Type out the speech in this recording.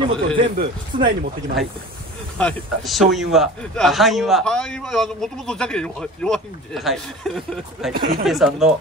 荷物を全部室内に持ってきます。はい。勝因は、敗因は、敗因はもともとジャケ弱いんで。はい。はい。TK さんの。